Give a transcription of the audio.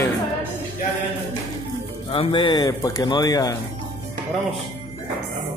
Ande, para que no digan. Oramos.